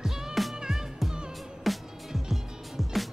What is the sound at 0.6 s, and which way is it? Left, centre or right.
Music, centre.